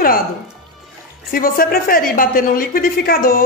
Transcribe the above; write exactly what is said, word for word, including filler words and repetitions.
Se você preferir bater no liquidificador,